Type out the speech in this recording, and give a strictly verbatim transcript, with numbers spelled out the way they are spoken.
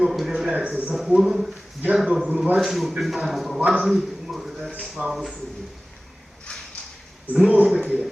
Пред'являється законом, як до обвинуваченого у кримінальному провадженні, в якому розглядається справа у суді. Знову ж таки,